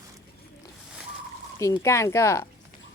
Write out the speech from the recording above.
กิ่งก้านก็